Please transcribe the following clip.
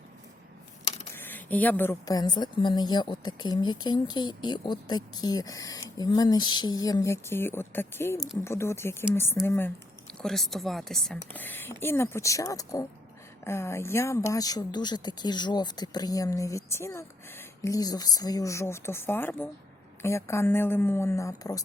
І я беру пензлик, в мене є отакий м'якенький і отакий. І в мене ще є м'який отакий, буду от якимось ними користуватися. І на початку я бачу дуже такий жовтий приємний відтінок, лізу в свою жовту фарбу, яка не лимонна, а просто.